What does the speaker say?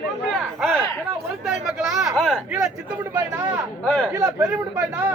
ஏன்னா ஒரு தாய் மக்களா, இல்ல சித்தமுட்டு பையனா, இல்ல பெரியமுட்டு பையனா?